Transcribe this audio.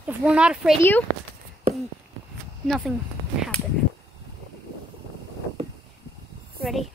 If we're not afraid of you, nothing can happen. Ready?